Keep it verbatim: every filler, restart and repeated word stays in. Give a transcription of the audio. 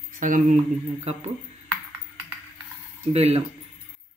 సగం కప్పు బెల్లం.